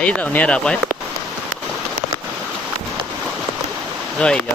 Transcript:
લઈ જાવ નેરા પાસે. જોઈ લો.